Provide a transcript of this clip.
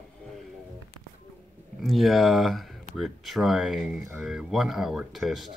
Yeah, we're trying a 1 hour test.